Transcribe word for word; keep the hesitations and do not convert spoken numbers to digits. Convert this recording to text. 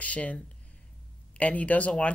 And he doesn't want.